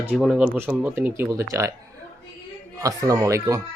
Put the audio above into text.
জীবনের গল্প শুনবো, তিনি কি বলতে চায়। আসসালামু আলাইকুম।